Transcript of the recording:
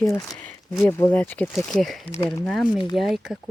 Дві булечки таких зернами, яйка.